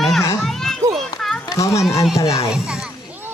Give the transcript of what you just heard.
นะคะ เพราะมันอันตราย